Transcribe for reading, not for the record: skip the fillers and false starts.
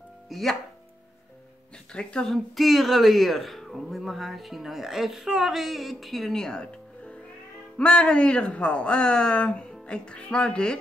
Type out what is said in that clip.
Ja. Ze trekt als een tierenlier. Hoe moet je mijn haar zien? Nou ja, sorry, ik zie er niet uit. Maar in ieder geval, ik sluit dit.